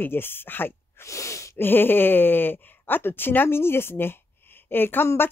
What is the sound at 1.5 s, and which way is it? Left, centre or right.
Speech, left.